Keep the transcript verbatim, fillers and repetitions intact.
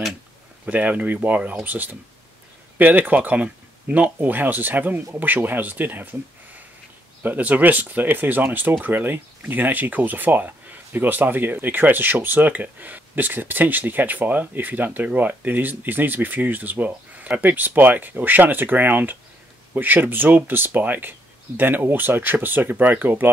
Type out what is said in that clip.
In without having to rewire the whole system. But yeah, they're quite common. Not all houses have them. I wish all houses did have them. But there's a risk that if these aren't installed correctly, you can actually cause a fire, because don't forget, it creates a short circuit. This could potentially catch fire if you don't do it right. These, these need to be fused as well. A big spike, it will shunt it to ground, which should absorb the spike. Then it will also trip a circuit breaker or blow